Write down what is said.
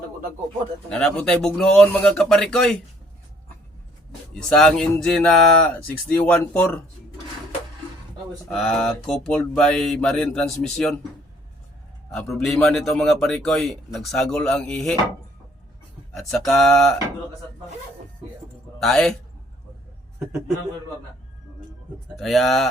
Dagko po. Nanaputay bugnoon mga kaparikoy. Isang engine na 61.4 coupled by marine transmission. Ang problema nito mga parikoy, nagsagol ang ihi at saka tae. Kaya